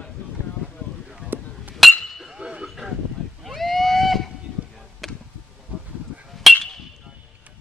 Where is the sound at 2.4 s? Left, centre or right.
Centre.